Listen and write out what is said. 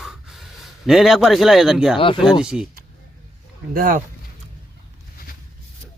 নেই, একবার সেলাই যান গিয়া দিছি। দেখাও।